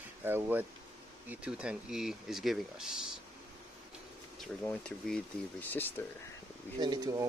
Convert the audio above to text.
what E210E is giving us. So we're going to read the resistor. 22 ohm.